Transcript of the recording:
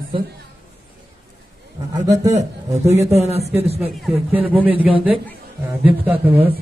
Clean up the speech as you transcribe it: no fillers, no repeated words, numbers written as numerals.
Albatta, to'yga to'yxonasi kelib bo'lmaydigandek deputatimiz.